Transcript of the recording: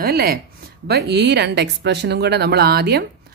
അല്ലേ? അപ്പം ഈ രണ്ട് എക്സ്പ്രഷനും കൂടെ നമ്മൾ ആദ്യം